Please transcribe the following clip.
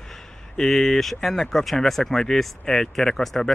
És ennek kapcsán veszek majd részt egy kerekasztal.